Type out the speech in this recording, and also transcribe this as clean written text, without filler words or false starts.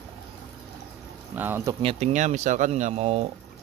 Nah, untuk nyetingnya misalkan nggak mau.